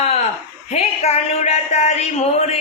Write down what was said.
હે કાનુડા, તારી મોર.